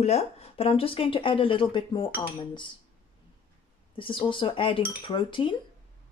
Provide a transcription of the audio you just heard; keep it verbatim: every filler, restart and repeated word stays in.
But I'm just going to add a little bit more almonds. This is also adding protein.